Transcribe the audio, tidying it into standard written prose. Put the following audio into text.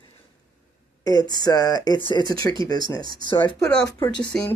It's a tricky business. So I've put off purchasing.